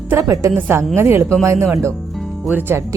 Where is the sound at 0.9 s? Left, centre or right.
Right.